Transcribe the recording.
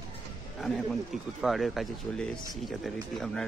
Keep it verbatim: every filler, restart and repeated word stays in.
আমি এখন ত্রিকুট পাহাড়ের কাছে চলে এসেছি। যথারীতি আপনার।